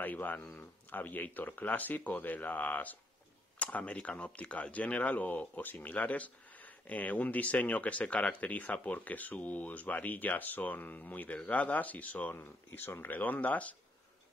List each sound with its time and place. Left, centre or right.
0.0 s speech: left
12.4 s speech: left